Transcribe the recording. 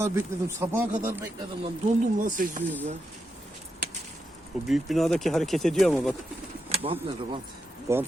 Bekledim. Sabaha kadar bekledim lan. Dondum lan sekiz lan. Bu büyük binadaki hareket ediyor ama bak. Bant nerede bant? Bant.